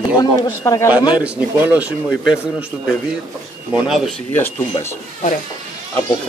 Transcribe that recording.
Όνομα, σας παρακαλούμε. Πανέρης Νικόλαος, είμαι ο υπεύθυνος του ΠΕΔΥ Μονάδος Υγείας Τούμπας. Ωραία. Από